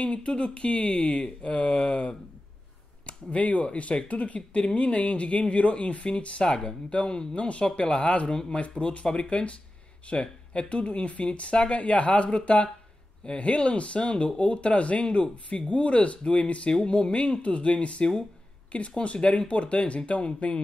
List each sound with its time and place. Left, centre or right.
0.0 s speech: left
15.2 s speech: centre
15.7 s speech: left